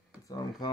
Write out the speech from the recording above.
Some.